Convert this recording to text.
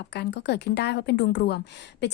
กันก็เกิดขึ้นได้เพราะเป็นดวงรวมไป